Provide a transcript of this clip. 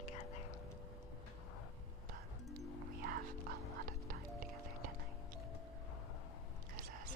Together. But we have a lot of time together tonight. Because